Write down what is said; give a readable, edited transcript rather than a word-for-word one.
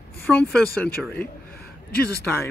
From first century, Jesus time.